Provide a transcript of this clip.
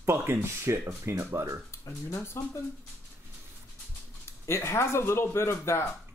Fucking shit of peanut butter. And you know something? It has a little bit of that.